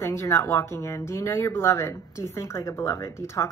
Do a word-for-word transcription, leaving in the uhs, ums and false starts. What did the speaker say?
Things you're not walking in. Do you know your beloved? Do you think like a beloved? Do you talk